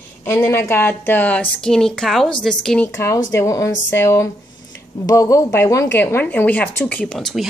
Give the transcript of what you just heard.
And then I got the Skinny Cows. The Skinny Cows, they were on sale BOGO, buy one, get one. And we have two coupons. We